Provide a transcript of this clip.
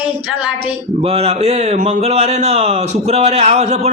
તલાટી. બરાબર, એ મંગળવારે ને શુક્રવારે આવે છે પણ.